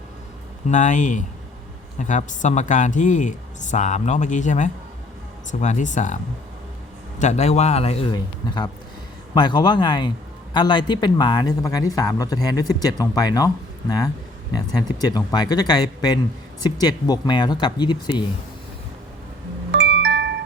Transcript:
ใน นะครับสมการที่3เนาะเมื่อกี้ใช่ไหม สมการที่ 3 จะได้ว่าอะไรเอ่ยนะครับ หมายความว่าไงอะไรที่เป็นหมาในสมการที่ 3 เราจะแทนด้วย 17 ลงไปเนาะนะเนี่ยแทน 17 ลงไปก็จะกลายเป็น 17 บวกแมวเท่ากับ 24